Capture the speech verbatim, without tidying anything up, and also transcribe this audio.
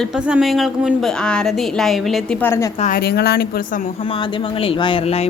അല്പസമയങ്ങൾക്ക് മുൻപ് ആരതി ലൈവിലെത്തി പറഞ്ഞ കാര്യങ്ങളാണിപ്പോൾ സമൂഹ മാധ്യമങ്ങളിൽ വൈറലായി.